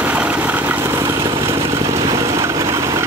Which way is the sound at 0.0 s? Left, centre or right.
Right.